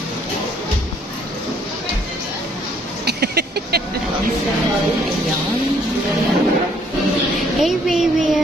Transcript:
Ayan. Hey, baby!